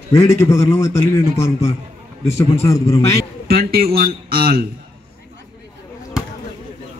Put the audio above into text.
வேடிக்கை பார்க்கறலாம் தள்ளி நின்று பாருங்கப்பா, டிஸ்டர்பன்ஸாக இருக்கு பாருங்க. 21 all.